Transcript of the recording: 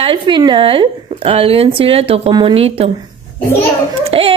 Al final, a alguien sí le tocó monito.